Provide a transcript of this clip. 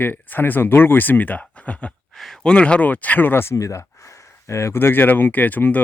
산에서 놀고 있습니다. 오늘 하루 잘 놀았습니다. 구독자 여러분께 좀 더.